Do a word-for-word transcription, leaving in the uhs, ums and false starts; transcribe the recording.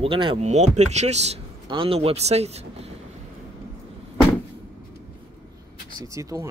We're gonna have more pictures on the website. C T two hundred.